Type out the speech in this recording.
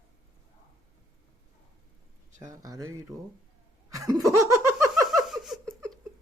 자, 아래 위로 한번.